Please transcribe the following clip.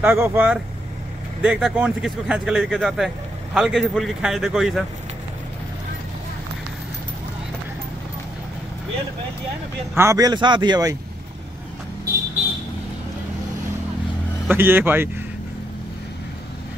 Tug of war देखता कौन सी किसको खींच के लेके जाता है। हल्के से फुल की खींच देखो ये सब। हाँ बेल साथ ही है भाई। तो ये भाई।